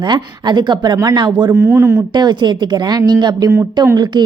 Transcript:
அதுக்கப்புறமா நான் ஒரு 3 முட்டை சேர்த்துக்கிறேன். நீங்கள் அப்படி முட்டை உங்களுக்கு